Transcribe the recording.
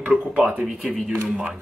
Preoccupatevi che video non mancano.